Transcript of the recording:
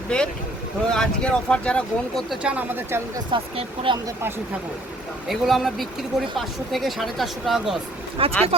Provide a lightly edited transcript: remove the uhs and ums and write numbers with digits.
তো আজকের অফার যারা গ্রহণ করতে চান, আমাদের চ্যানেলটা সাবস্ক্রাইব করে আমাদের পাশে থাকুন। এগুলো আমরা বিক্রি করি 500 থেকে 450 টাকা গজ। আজকে।